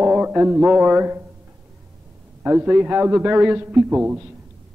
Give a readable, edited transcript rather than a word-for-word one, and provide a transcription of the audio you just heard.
More and more as they have the various peoples.